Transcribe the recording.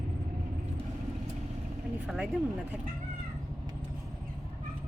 আমি ফেলাই দেব না থাক।